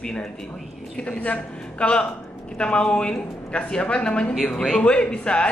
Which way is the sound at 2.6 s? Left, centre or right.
Left.